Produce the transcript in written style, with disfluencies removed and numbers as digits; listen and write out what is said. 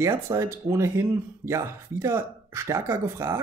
Derzeit ohnehin ja wieder stärker gefragt.